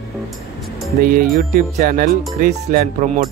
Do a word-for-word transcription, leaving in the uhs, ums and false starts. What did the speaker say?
இந்த YouTube channel Greece land promote.